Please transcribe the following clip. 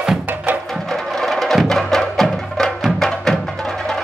(no speech)